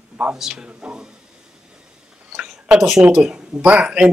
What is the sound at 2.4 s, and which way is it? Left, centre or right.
A woman's voice, centre.